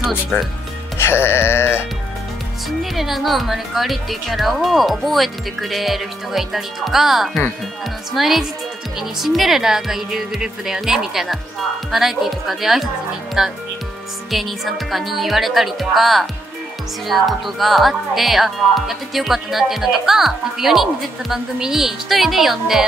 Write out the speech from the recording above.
そうですね。へえ。シンデレラの生まれ変わりっていうキャラを覚えててくれる人がいたりとか、スマイレージって言った時にシンデレラがいるグループだよねみたいなバラエティとかで挨拶に行った芸人さんとかに言われたりとかすることがあって、あ、やっててよかったなっていうのとか、なんか4人で出てた番組に1人で呼んで。